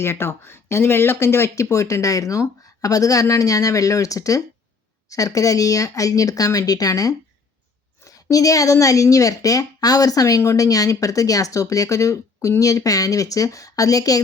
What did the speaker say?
കേട്ടോ. ഞാൻ വെള്ളമൊക്കെ എന്റെ വറ്റി പോയിട്ടുണ്ടായിരുന്നു. അപ്പോൾ അത് കാരണമാണ് ഞാൻ ആ വെള്ളം ഒഴിച്ചിട്ട് ശർക്കര അലിഞ്ഞെടുക്കാൻ വേണ്ടിയിട്ടാണ്. ഇനി ഇതേ അതൊന്ന് അലിഞ്ഞ് വരട്ടെ. ആ ഒരു സമയം കൊണ്ട് ഞാൻ ഇപ്പുറത്ത് ഗ്യാസ് സ്റ്റോപ്പിലേക്കൊരു കുഞ്ഞൊരു പാന് വെച്ച് അതിലേക്ക്.